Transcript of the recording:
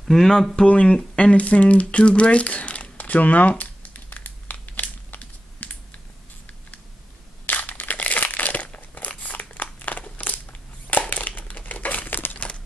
Not pulling anything too great till now.